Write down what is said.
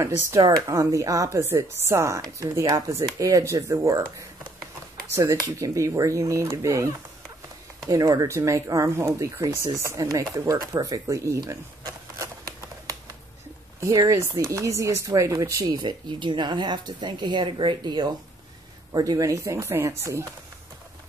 To start on the opposite side or the opposite edge of the work so that you can be where you need to be in order to make armhole decreases and make the work perfectly even. Here is the easiest way to achieve it. You do not have to think ahead a great deal or do anything fancy.